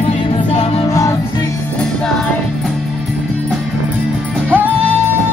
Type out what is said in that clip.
In the summer of '69.